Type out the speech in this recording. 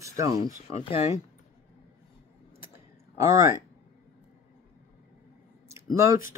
Lodestones, okay? All right. Lodestone.